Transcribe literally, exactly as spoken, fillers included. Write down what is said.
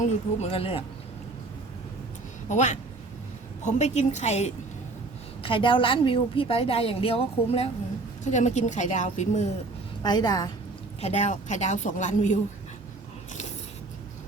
ยูทูบเหมือนกันเลยอ่ะ เพราะว่า ผมไปกินไข่ ไข่ดาวล้านวิว พี่ปาริดาอย่างเดียวก็คุ้มแล้วเขาจะมากินไข่ดาวฝีมือปาริดา ไข่ดาวไข่ดาวสองล้านวิว